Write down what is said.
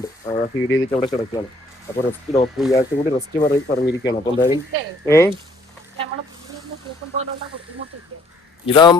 Feed ചെയ്തിട്ട് അവിടെ കിടക്കുകയാണ്. അപ്പൊ റെസ്റ്റ് ഡോക്ടർ ഈ ആഴ്ച കൂടി റെസ്റ്റ് പറഞ്ഞിരിക്കുകയാണ്. അപ്പൊ എന്തായാലും ഇതാകുമ്പോ.